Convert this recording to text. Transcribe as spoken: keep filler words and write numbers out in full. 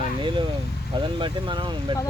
నీళ్ళు పదను బట్టి మనం.